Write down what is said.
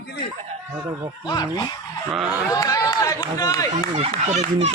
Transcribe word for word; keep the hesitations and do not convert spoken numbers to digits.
Hagar box nai. Hagar box nai.